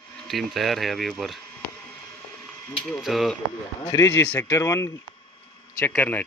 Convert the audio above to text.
Team तैयार है अभी ऊपर। तो 3G sector 1 check करना है।